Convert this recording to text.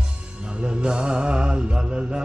La la la la la la.